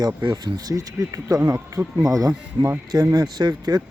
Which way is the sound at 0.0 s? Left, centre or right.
Right.